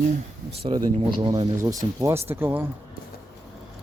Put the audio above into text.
Всередині, може, вона і не зовсім пластикова.